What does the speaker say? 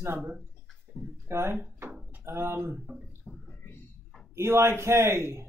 Number. Okay. Eli K.